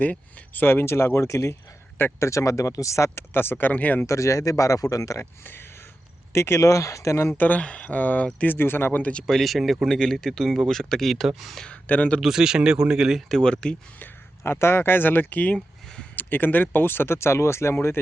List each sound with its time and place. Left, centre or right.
0.0 s speech: left
3.3 s speech: left
4.0 s speech: left
5.2 s speech: left
7.3 s speech: left
9.2 s speech: centre
11.6 s speech: centre
12.2 s speech: centre
13.2 s speech: centre
14.0 s speech: left
15.5 s speech: centre
16.1 s speech: left